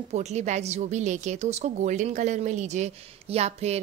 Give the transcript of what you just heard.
पोटली बैग्स जो भी लेके तो उसको गोल्डन कलर में लीजिए या फिर।